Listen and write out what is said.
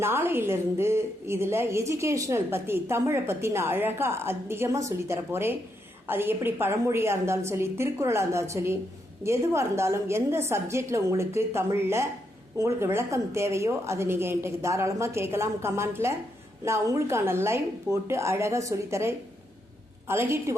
நாளையிலிருந்து இதில் எஜுகேஷ்னல் பற்றி, தமிழை பற்றி நான் அழகாக அதிகமாக சொல்லித்தர போகிறேன். அது எப்படி பழமொழியாக இருந்தாலும் சரி, திருக்குறளாக இருந்தாலும் சரி, எதுவாக இருந்தாலும் எந்த சப்ஜெக்டில் உங்களுக்கு தமிழில் உங்களுக்கு விளக்கம் தேவையோ அதை நீங்கள் என்கிட்ட தாராளமாக கேட்கலாம். கமெண்ட்டில் நான் உங்களுக்கான லைவ் போட்டு அழகாக சொல்லித்தரேன். அழகிட்டு.